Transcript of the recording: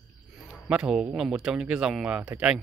Mắt hổ cũng là một trong những cái dòng thạch anh.